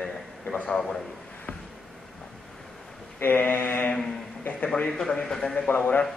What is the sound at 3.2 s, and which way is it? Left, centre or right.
Speech, left.